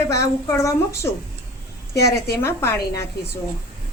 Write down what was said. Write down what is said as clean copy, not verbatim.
આ ઉકળવા મૂકશું ત્યારે તેમાં પાણી નાખીશું.